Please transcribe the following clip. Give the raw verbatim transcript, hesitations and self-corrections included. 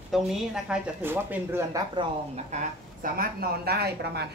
ตรงนี้นะคะจะถือว่าเป็นเรือนรับรองนะคะ สามารถนอนได้ประมาณ